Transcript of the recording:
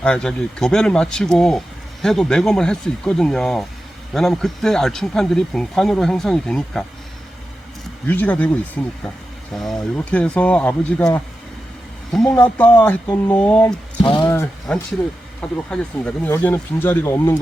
교배를 마치고 해도 매검을 할 수 있거든요. 왜냐하면 그때 알충판들이 봉판으로 형성이 되니까, 유지가 되고 있으니까. 자, 이렇게 해서 아버지가 분목 났다 했던 놈 잘 안치를 하도록 하겠습니다. 그럼 여기에는 빈자리가 없는.